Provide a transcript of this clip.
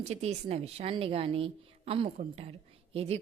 తీసిన విషాన్ని కానీ అమ్ముకుంటారు. ఇది.